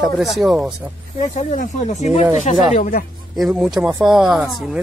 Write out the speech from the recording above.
Está preciosa. Mirá, salió el anzuelo. Si muerte ya salió, mirá. Es mucho más fácil, mirá.